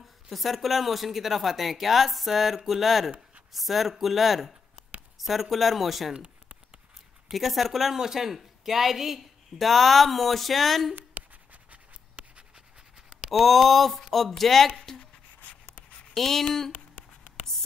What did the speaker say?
तो circular motion की तरफ आते हैं। क्या? Circular, circular, circular motion, ठीक है। सर्कुलर मोशन क्या है जी? The motion of object in